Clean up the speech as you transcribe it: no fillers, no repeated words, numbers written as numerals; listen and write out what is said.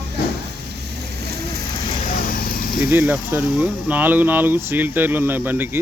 ఇది left side view. నాలుగు నాలుగు సీల్ టైర్లు ఉన్నాయి బండికి.